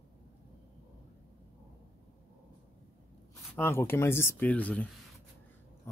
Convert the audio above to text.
Ah, coloquei mais espelhos ali.